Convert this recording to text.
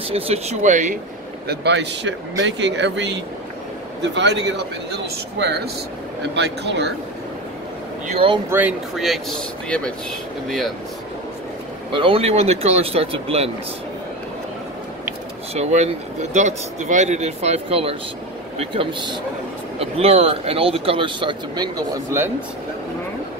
In such a way that by dividing it up in little squares and by color, your own brain creates the image in the end. But only when the colors start to blend. So when the dot divided in five colors becomes a blur and all the colors start to mingle and blend,